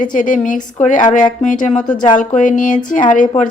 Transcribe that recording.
চেড়ে মিক্স করে আরও 1 মিনিটের মতো জাল করে নিয়েছি। আর এরপর।